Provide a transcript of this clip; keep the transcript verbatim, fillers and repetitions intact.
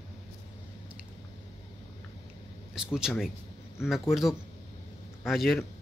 Escúchame, me acuerdo ayer.